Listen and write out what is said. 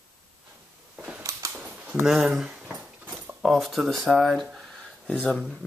And then off to the side is a